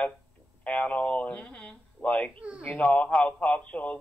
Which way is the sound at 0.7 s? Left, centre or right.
Left.